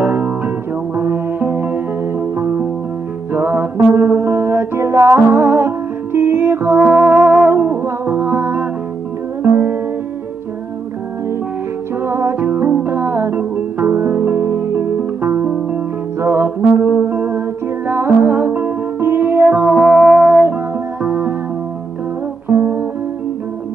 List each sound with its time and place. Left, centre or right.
0.0 s music: right
4.2 s music: right
6.8 s music: centre
12.0 s music: right
17.1 s humming: right
17.8 s music: right
19.7 s music: centre
20.1 s music: centre
22.6 s music: right